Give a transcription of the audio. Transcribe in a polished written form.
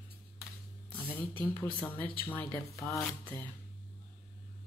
A venit timpul să mergi mai departe.